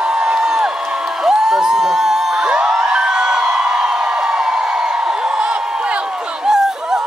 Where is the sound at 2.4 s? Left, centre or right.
Right.